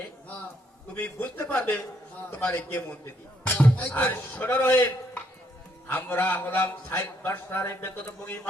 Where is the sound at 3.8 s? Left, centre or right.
Left.